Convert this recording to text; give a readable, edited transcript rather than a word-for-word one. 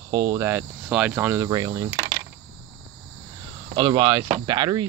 Hole that slides onto the railing. Otherwise, battery